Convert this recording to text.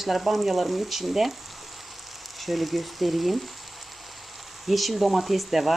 Bamyalarımın içinde şöyle göstereyim. Yeşil domates de var.